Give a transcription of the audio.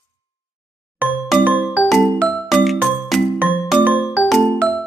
(no speech)